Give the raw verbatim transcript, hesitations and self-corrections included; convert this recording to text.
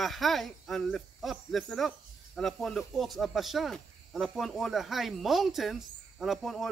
High and lift up, lifted up, and upon the oaks of Bashan, and upon all the high mountains, and upon all.